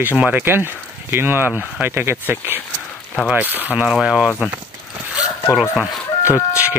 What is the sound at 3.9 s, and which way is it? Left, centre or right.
Speech, centre.